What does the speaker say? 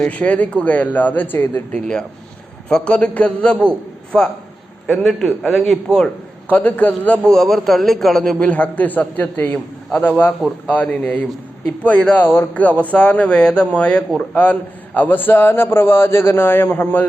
നിഷേധിക്കുകയല്ലാതെ ചെയ്തിട്ടില്ല. ഫഖദ് കദ്ദബു, ഫ എന്നിട്ട് അല്ലെങ്കിൽ ഇപ്പോൾ, ഖദ് കദ്ദബു അവർ തള്ളിക്കളഞ്ഞു, ബിൽ ഹക്ക് സത്യത്തെയും അഥവാ ഖുർആനിനെയും. ഇപ്പോൾ ഇതാ അവർക്ക് അവസാന വേദമായ ഖുർആൻ അവസാന പ്രവാചകനായ മുഹമ്മദ്